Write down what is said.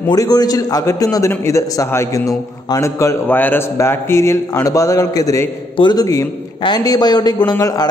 മുടികൊഴിച്ചിൽ അകറ്റുന്നതിനും ഇത് സഹായിക്കുന്നു. അണുക്കൾ, വൈറസ്, ബാക്ടീരിയൽ അണുബാധകൾക്കെതിരെ പൊരുതുകയും ആന്റിബയോട്ടിക് ഗുണങ്ങൾ.